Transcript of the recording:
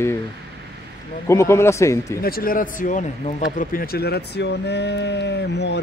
Come la senti? In accelerazione, non va proprio in accelerazione, muore.